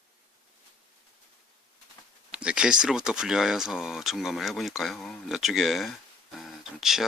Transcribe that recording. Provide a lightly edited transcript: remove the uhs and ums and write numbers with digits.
네, 케이스로부터 분리하여서 점검을 해보니까요. 이쪽에 좀 치아.